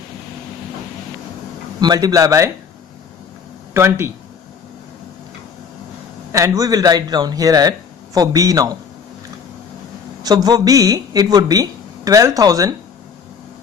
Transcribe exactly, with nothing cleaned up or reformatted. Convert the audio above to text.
multiply by twenty, and we will write down here at for B now. So for B it would be twelve thousand.